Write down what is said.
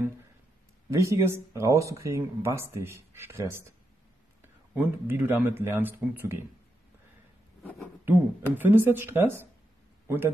Wichtig ist, rauszukriegen, was dich stresst und wie du damit lernst, umzugehen. Du empfindest jetzt Stress und dann